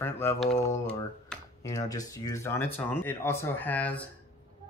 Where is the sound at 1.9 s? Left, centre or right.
Centre.